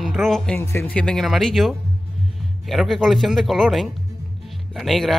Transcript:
rojo, se encienden en amarillo. Fijaros qué colección de colores, ¿eh? La negra,